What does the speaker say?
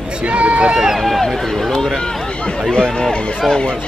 Siempre trata de ganar unos metros y lo logra. Ahí va de nuevo con los forwards.